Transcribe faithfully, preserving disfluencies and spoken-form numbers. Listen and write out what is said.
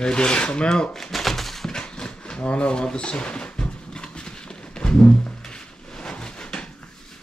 Maybe it'll come out. I don't know, we'll have to see.